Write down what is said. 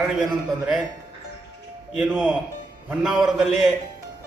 ಕಾರಣವೇನಂತಂದರೆ, ಏನು ಹೊನ್ನಾವರದಲ್ಲಿ.